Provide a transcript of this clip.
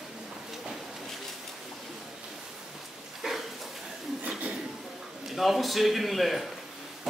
Kinavu segin le.